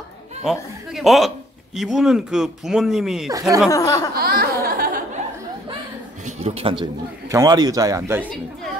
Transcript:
어? 이분은 그 부모님이 탤런트 이렇게 앉아있네. 병아리 의자에 앉아있습니다.